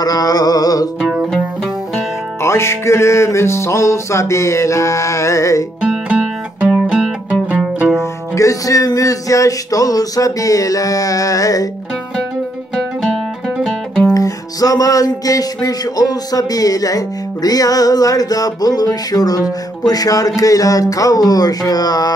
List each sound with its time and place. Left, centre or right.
0.0 s music: left
2.4 s music: left
5.8 s music: centre
7.2 s music: centre
8.0 s music: left
12.7 s music: centre
14.1 s music: left